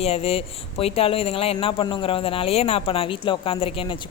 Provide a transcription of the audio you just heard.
முடியாது. போயிட்டாலும் இதுங்கெல்லாம் என்ன பண்ணுங்கிறதுனாலயே நான் இப்போ வீட்டில் உட்காந்துருக்கேன்னு.